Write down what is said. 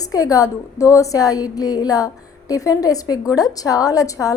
కాదు, దోశ, ఇడ్లీ ఇలా టిఫిన్ రెసిపీకి కూడా చాలా చాలా.